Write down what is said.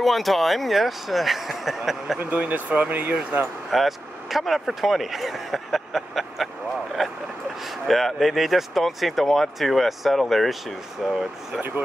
One time, yes. You've been doing this for how many years now? It's coming up for 20. Wow. Yeah, they just don't seem to want to settle their issues, so it's... Did you go